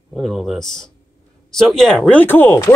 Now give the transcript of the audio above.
Look at all this. So yeah, really cool.